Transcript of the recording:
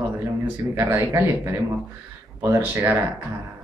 De la Unión Cívica Radical y esperemos poder llegar a